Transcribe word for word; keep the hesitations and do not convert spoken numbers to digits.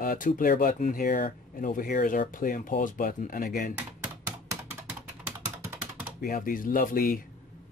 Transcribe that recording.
Uh, two player button here, and over here is our play and pause button. And again, we have these lovely